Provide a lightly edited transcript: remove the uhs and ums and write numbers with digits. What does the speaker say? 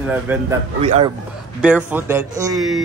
11 that we are barefooted. Eh.